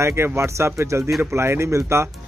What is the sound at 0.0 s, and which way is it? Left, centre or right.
Speech, right.